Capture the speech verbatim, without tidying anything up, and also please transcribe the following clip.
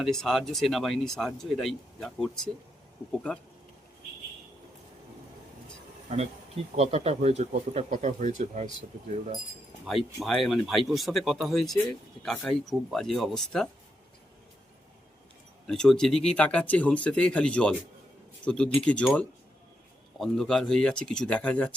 আমাদের সাহায্য, সেনাবাহিনীর সাহায্য, এরাই যা করছে উপকার। মানে কি কথাটা হয়েছে, কতটা কথা হয়েছে ভাইয়ের সাথে যে ওরা? ভাই ভাই মানে ভাইপোর সাথে কথা হয়েছে যে কাকাই খুব বাজে অবস্থা, মানে চো- যেদিকেই তাকাচ্ছে হোমস্টে থেকে খালি জল, চতুর্দিকে জল, অন্ধকার হয়ে যাচ্ছে, কিছু দেখা যাচ্ছে।